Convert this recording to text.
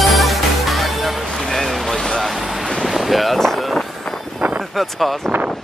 I've never seen anything like that. Yeah, that's awesome.